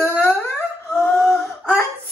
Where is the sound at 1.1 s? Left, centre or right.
Centre.